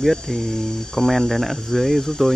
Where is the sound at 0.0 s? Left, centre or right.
Centre.